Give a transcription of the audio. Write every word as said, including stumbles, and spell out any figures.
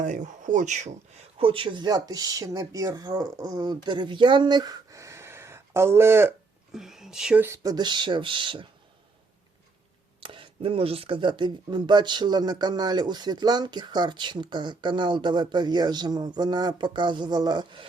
Хочу. Хочу взяти ще набір е, дерев'яних, але щось подешевше. Не можу сказати. Бачила на каналі у Світланки Харченка, канал "Давай пов'яжемо". Вона показувала.